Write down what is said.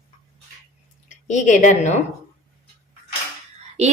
ಈಗ ಇದನ್ನು ಈ